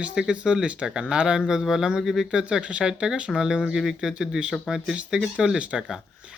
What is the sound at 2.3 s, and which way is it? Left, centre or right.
Speech, right.